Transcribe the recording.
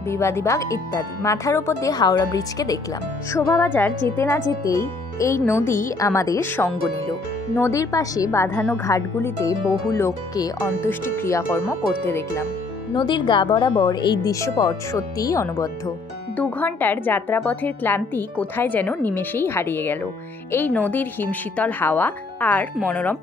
বিবাদীবাগ ইত্যাদি। মাথার ওপর দিয়ে হাওড়া ব্রিজকে দেখলাম। শোভাবাজার যেতে না যেতেই এই নদী আমাদের সঙ্গ নিল। নদীর পাশে বাঁধানো ঘাটগুলিতে বহু লোককে অন্ত্যেষ্টি ক্রিয়াকর্ম করতে দেখলাম। নদীর গা বরাবর এই দৃশ্যপট সত্যিই অনবদ্য। 2 ঘন্টার যাত্রাপথের ক্লান্তি কোথায় যেন নিমেষেই হারিয়ে গেল এই নদীর হিমশীতল হাওয়া আর মনোরম।